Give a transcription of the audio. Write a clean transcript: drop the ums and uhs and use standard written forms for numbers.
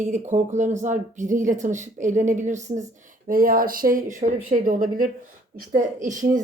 İlgili korkularınız var. Biriyle tanışıp evlenebilirsiniz. Veya şöyle bir şey de olabilir. İşte eşiniz.